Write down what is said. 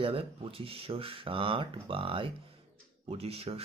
যাবে 2560 বাই 2500।